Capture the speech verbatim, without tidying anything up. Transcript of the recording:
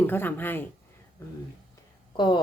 เขาทำให้ อืม ก็